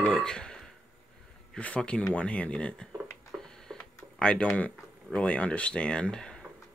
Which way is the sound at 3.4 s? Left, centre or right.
Centre.